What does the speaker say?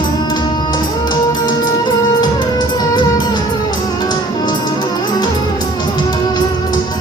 (no speech)